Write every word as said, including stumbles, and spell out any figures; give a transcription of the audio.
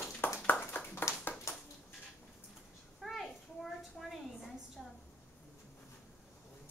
All right, four twenty. Nice job.